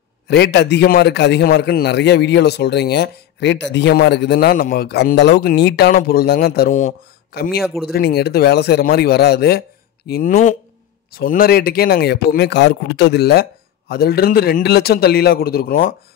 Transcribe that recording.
Rate அதிகமாக இருக்குது அதிகமாக இருக்குன்னு நிறைய வீடியோவில் சொல்கிறீங்க. ரேட் அதிகமாக இருக்குதுன்னா நம்ம அந்த அளவுக்கு நீட்டான பொருள் தாங்க தருவோம். கம்மியாக கொடுத்துட்டு நீங்கள் எடுத்து வேலை செய்கிற மாதிரி வராது. இன்னும் சொன்ன ரேட்டுக்கே நாங்கள் எப்போவுமே கார் கொடுத்ததில்லை. அதிலிருந்து 2 லட்சம் தள்ளிலாம் கொடுத்துருக்குறோம்.